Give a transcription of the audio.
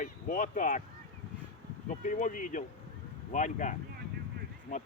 Вот так. Чтоб ты его видел. Ванька, смотри.